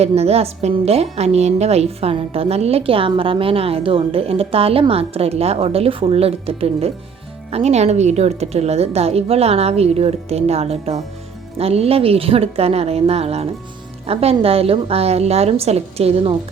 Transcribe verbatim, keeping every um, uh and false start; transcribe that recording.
വരുന്നത് ഹസ്ബൻഡിന്റെ അനിയന്റെ വൈഫാണ് കേട്ടോ. നല്ല ക്യാമറമാൻ ആയതുകൊണ്ട് എന്റെ തല മാത്രമല്ല, ഉടൽ ഫുൾ എടുത്തിട്ടുണ്ട്. അങ്ങനെയാണ് വീഡിയോ എടുത്തിട്ടുള്ളത്. ദാ ഇവളാണ് ആ വീഡിയോ എടുത്തതിന്റെ ആൾ കേട്ടോ. നല്ല വീഡിയോ എടുക്കാൻ അറിയുന്ന ആളാണ്. അപ്പോൾ എന്തായാലും എല്ലാവരും സെലക്ട് ചെയ്ത് നോക്കുക.